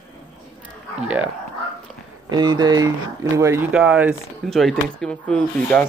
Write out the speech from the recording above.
Yeah. Any day, anyway, you guys enjoy Thanksgiving food. For you guys.